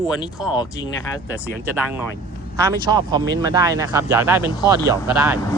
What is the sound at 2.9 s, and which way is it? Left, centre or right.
Speech, centre.